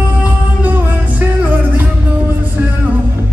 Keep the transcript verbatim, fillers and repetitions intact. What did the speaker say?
El cielo, ardiendo el cielo.